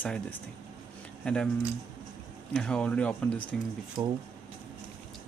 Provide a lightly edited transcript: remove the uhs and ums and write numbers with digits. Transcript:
Inside this thing, and I have already opened this thing before.